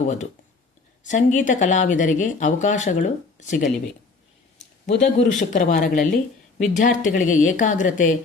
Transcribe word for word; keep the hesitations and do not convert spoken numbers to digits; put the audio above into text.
ಸಂಗೀತ ಕಲಾವಿದರಿಗೆ ಅವಕಾಶಗಳು ಸಿಗಲಿವೆ. ಬುಧ, ಗುರು, ಶುಕ್ರವಾರಗಳಲ್ಲಿ ವಿದ್ಯಾರ್ಥಿಗಳಿಗೆ ಏಕಾಗ್ರತೆ.